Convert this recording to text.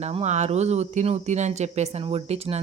ఆ రోజు తిను తిను అని చెప్పేసాను వడ్డించిన.